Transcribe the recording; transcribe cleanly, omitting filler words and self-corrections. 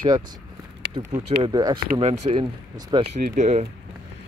Shed to put the excrements in, especially the